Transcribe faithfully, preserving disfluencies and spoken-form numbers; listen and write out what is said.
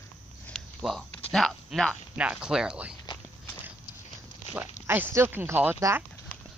Well, not, not, not clearly. But I still can call it that.